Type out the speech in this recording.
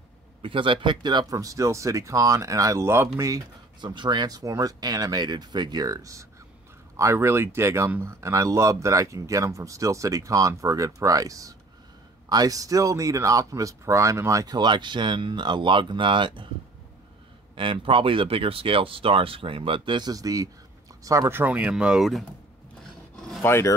Because I picked it up from Steel City Con, and I love me some Transformers animated figures. I really dig them, and I love that I can get them from Steel City Con for a good price. I still need an Optimus Prime in my collection, a Lugnut, and probably the bigger scale Starscream, but this is the Cybertronian mode fighter.